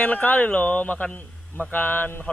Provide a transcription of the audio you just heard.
Enak kali loh makan makan.